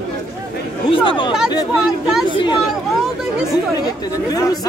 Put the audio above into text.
Who's the God? That's why all the history. Who predicted it? Where you see?